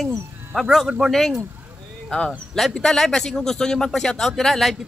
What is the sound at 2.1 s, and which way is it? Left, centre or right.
A man's voice, centre.